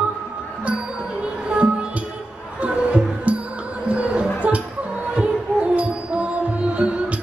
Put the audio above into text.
อีกหน่อย คน จะคอยผู้คม